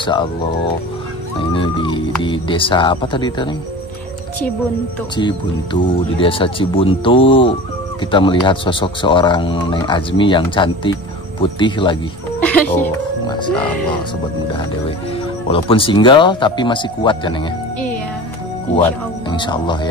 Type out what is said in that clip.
Masya Allah. Nah, ini di desa apa tadi Neng? Cibuntu. Cibuntu, di desa Cibuntu kita melihat sosok seorang Neng Azmi yang cantik, putih lagi. Oh, Masya Allah, sobat muda HDW. Walaupun single tapi masih kuat ya Neng ya. Iya. Kuat, insya Allah ya.